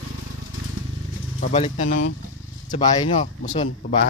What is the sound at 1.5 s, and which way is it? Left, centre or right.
Speech, centre.